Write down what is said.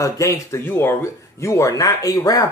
A gangster. You are not a rapper.